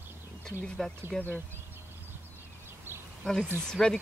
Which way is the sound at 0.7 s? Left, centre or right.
Centre.